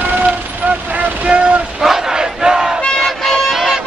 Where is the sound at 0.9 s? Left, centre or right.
Right.